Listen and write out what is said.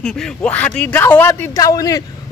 Wadidaw, wadidaw ini.